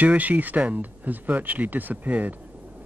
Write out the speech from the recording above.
Jewish East End has virtually disappeared.